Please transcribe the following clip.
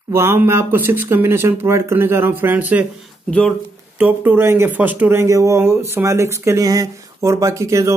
वहाँ मैं आपको 6 कॉम्बिनेशन प्रोवाइड करने जा रहा हूँ फ्रेंड्स। जो टॉप 2 रहेंगे, फर्स्ट 2 रहेंगे वो स्माइलिक्स के लिए हैं और बाकी के जो